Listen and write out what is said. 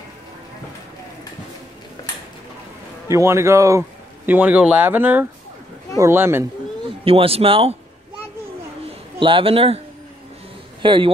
You want to go lavender or lemon? You want to smell? Lavender? Here, you